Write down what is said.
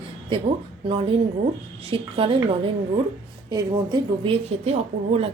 দেব নলেন গুড়, শীতকালে নলেন গুড় এর মধ্যে ডুবিয়ে খেতে অপূর্ব লাগে।